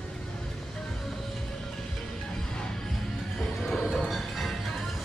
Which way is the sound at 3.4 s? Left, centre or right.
Centre.